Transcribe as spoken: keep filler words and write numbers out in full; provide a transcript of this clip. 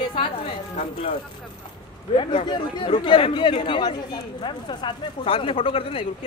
साथ में। रुकिए रुकिए रुकिए रुकिए, मैम साथ में साथ में फोटो करते ना, रुकिए।